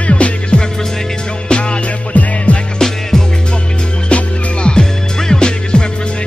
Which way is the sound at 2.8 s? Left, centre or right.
Centre.